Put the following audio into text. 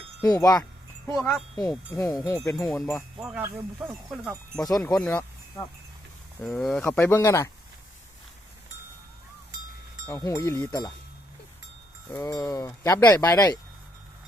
ฮู้บ่ ฮู้ครับ ฮู้ ฮู้ ฮู้เป็นฮู้มันบ่ บ่ครับ เป็นบ่ซนคนครับ บ่ซนคนเนาะ ครับ เออ เข้าไปเบิ่งกันนะ เอาฮู้อีหลีตะล่ะ เออ จับได้ บายได้